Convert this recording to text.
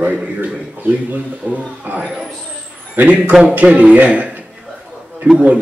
Right here in Cleveland, Ohio. And you can call Kenny at 210.